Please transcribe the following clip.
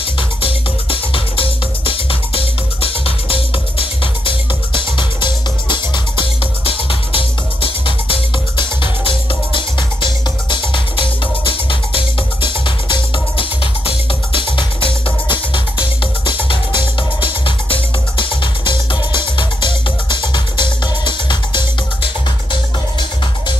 (no speech)